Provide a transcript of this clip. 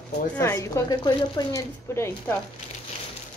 Ah, e qualquer coisa eu ponho eles por aí, tá?